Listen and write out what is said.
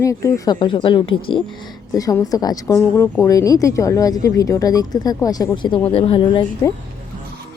একটু সকাল সকাল উঠেছি, তো সমস্ত কাজকর্মগুলো করে নিই। তো চলো আজকে ভিডিওটা দেখতে থাকো, আশা করছি তোমাদের ভালো লাগবে।